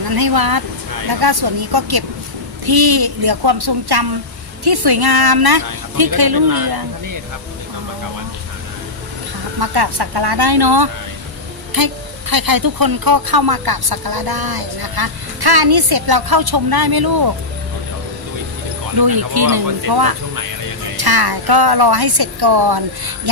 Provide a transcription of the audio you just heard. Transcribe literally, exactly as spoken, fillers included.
นั้นให้วัด แล้วก็ส่วนนี้ก็เก็บที่เหลือความทรงจำที่สวยงามนะ ที่เคยรุ่งเรือง พระเนตรครับตรงนี้ก็มากราบไหว้บูชาได้ ครับมากราบสักการะได้เนาะ ใช่ครับ ให้ใครๆทุกคนก็เข้ามากราบสักการะได้นะคะ ถ้าอันนี้เสร็จเราเข้าชมได้ไหมลูก เดี๋ยวดูอีกทีหนึงก่อน ดูอีกทีหนึ่งเพราะว่า ช่วงไหนอะไรยังไง ใช่ก็รอให้เสร็จก่อน